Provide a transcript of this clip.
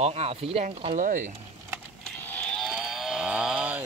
องอ้าวสีแดงก่อนเลย ไป